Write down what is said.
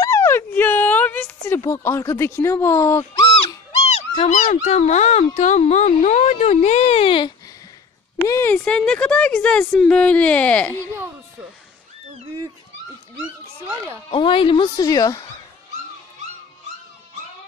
Bak ya bir sürü, bak arkadakine bak. Tamam tamam tamam, ne oldu ne? Ne sen ne kadar güzelsin böyle. Fil yavrusu. O büyük, büyük ikisi var ya. Oha, elimi ısırıyor.